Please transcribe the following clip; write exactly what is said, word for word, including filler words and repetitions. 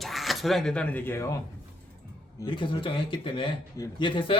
쫙 저장이 된다는 얘기예요. 이렇게 설정했기 때문에. 이해됐어요?